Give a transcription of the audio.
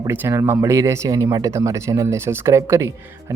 આપણી ચેનલમાં મળી રહેશે. એની માટે તમારે ચેનલને સબસ્ક્રાઈબ કરી.